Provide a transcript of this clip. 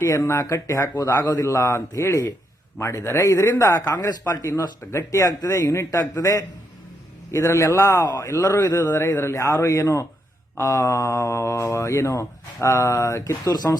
ಪಾರ್ಟಿಯನ್ನ ಕಟ್ಟಿ ಹಾಕುವುದಾಗೋದಿಲ್ಲ ಅಂತ ಹೇಳಿ ಮಾಡಿದ್ದಾರೆ. ಇದರಿಂದ ಕಾಂಗ್ರೆಸ್ ಪಾರ್ಟಿ ಇನ್ನಷ್ಟು ಗಟ್ಟಿ ಆಗ್ತದೆ, ಯೂನಿಟ್ ಆಗ್ತದೆ. ಇದರಲ್ಲೆಲ್ಲ ಎಲ್ಲರೂ ಇದ್ದಾರೆ. ಇದರಲ್ಲಿ ಯಾರು ಏನು ಕಿತ್ತೂರು ಸಂಸ್ಥೆ.